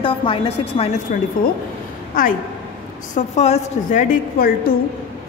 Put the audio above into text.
Of minus 6 minus 24 I. So first z equal to